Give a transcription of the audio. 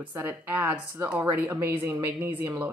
That it adds to the already amazing magnesium lotion.